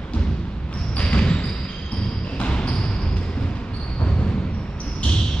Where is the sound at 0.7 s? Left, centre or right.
Left.